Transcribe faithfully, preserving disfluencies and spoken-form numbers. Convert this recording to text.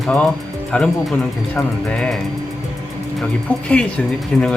다른 부분은 괜찮은데 여기 포케이 기능을.